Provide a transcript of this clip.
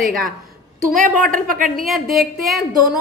तुम्हें बॉटल पकड़नी है, देखते हैं दोनों।